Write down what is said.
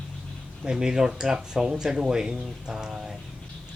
ไม่มีรถรับส่งซะด้วยตาย